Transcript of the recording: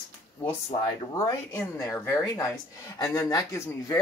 Will slide right in there. Very nice. And then that gives me very